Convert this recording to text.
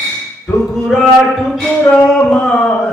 टुकुरा टुकुरा।